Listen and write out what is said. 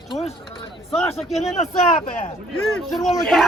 Чуєш? Саша, кигни на себе! Червоний.